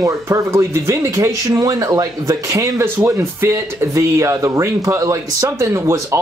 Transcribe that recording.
Worked perfectly. The Vindication one, like the canvas wouldn't fit, the ring, like something was